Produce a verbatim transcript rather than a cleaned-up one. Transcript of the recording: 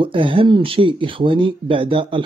وأهم شيء إخواني بعد.